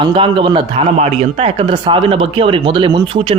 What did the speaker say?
ಅಂಗಾಂಗವನ್ನ ದಾನ ಮಾಡಿ ಅಂತ. ಯಾಕಂದ್ರೆ ಸಾವಿನ ಬಗ್ಗೆ ಅವರಿಗೆ ಮೊದಲೇ ಮುನ್ಸೂಚನೆ.